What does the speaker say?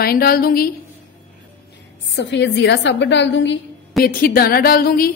डाल दूंगी, सफेद जीरा साबुत डाल दूंगी, मेथी दाना डाल दूंगी।